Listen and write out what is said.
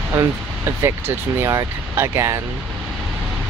I'm evicted from the Ark again.